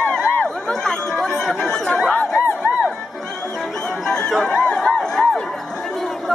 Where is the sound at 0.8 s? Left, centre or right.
Centre.